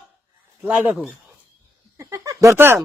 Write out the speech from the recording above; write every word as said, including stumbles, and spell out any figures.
লাই দেখো ধরতাম।